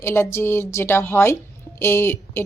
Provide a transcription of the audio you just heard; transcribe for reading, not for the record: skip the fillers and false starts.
অ্যালার্জির যেটা হয়।